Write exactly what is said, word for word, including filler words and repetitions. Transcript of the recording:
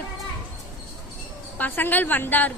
பசங்கள் வந்தார்கள்.